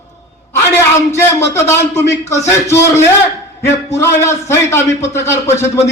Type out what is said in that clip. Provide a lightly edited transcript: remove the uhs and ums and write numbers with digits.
आणि आमचे मतदान तुम्ही कसे चोरले हे पुराव्यासहित आम्ही पत्रकार परिषदमध्ये.